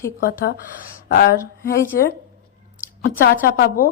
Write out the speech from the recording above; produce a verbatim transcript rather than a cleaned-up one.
ঠিক কথা। আর এই যে চা চাপাবো।